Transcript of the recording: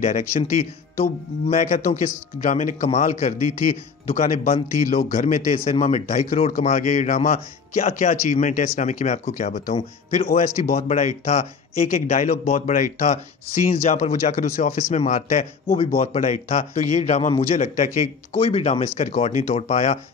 Direction थी। तो मैं कहता हूँ कि इस ड्रामे ने कमाल कर दी थी। दुकानें बंद थी, लोग घर में थे, सिनेमा में 2.5 करोड़ कमा गए ये ड्रामा। क्या क्या अचीवमेंट है इस ड्रामे की, मैं आपको क्या बताऊँ। फिर OST बहुत बड़ा हिट था, एक एक डायलॉग बहुत बड़ा हिट था, सीन्स जहाँ पर वो जाकर उसे ऑफिस में मारता है वो भी बहुत बड़ा हिट था। तो ये ड्रामा मुझे लगता है कि कोई भी ड्रामा इसका रिकॉर्ड नहीं तोड़ पाया।